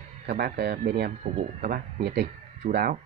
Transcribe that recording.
Các bác bên em phục vụ các bác nhiệt tình, chú đáo.